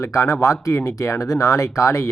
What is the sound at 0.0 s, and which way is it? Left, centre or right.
Speech, left.